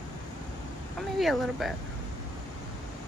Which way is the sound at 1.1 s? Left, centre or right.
Centre.